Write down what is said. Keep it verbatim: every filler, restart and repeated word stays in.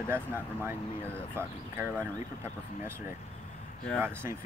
The Death Nut reminded me of the fucking Carolina Reaper pepper from yesterday. Yeah. Got the same.